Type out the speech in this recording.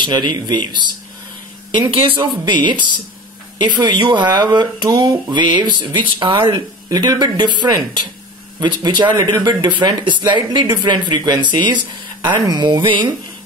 Waves. In case of beats, if you have two waves which are little bit different, which are little bit different, slightly different frequencies and moving,